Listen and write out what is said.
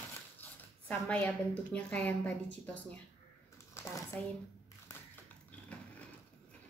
Sama ya bentuknya kayak yang tadi Cheetosnya. Kita rasain.